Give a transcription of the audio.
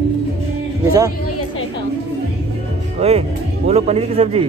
जैसा ओए बोलो पनीर की सब्जी।